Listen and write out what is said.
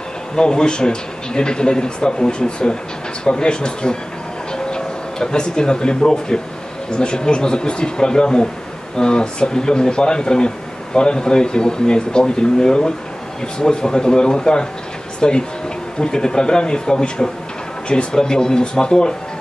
Но выше делитель 1 к 100 получился с погрешностью. Относительно калибровки, значит, нужно запустить программу с определенными параметрами. Параметры эти, вот у меня есть дополнительный ярлык, и в свойствах этого ярлыка стоит путь к этой программе, в кавычках, через пробел минус мотор.